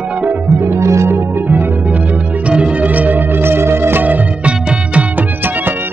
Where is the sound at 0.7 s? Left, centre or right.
Right.